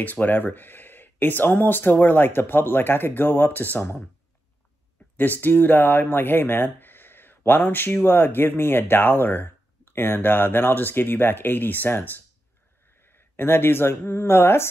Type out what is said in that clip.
Whatever. It's almost to where like the public, like I could go up to someone. This dude, I'm like, hey man, why don't you give me $1 and then I'll just give you back 80 cents. And that dude's like, no, that's